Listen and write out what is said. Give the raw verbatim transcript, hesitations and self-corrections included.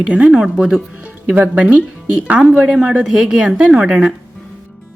ವಿಡಿಯೋನ ನೋಡ್ಬೋದು. ಇವಾಗ ಬನ್ನಿ, ಈ ಆಮ್ ವಡೆ ಮಾಡೋದು ಹೇಗೆ ಅಂತ ನೋಡೋಣ.